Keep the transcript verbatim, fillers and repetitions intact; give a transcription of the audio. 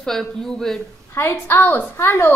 Volk jubelt. Hals aus, hallo!